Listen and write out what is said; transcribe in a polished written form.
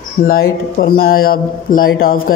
Light. और मैं अब लाइट ऑफ कर।